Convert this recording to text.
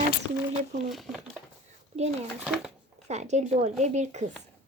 Suyu hep unutmuşum. Buraya ne yazdım? Sadece LOL ve bir kız.